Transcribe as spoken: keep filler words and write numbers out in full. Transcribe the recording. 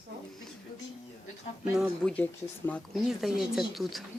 На будь-який смак. Мені здається, тут.